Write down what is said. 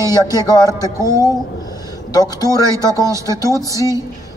Jakiego artykułu, do której to konstytucji.